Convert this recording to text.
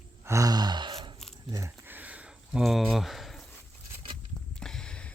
아, 네.